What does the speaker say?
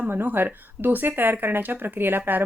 मनोहर डोसे तयार करण्याच्या प्रक्रियेला प्रारंभ.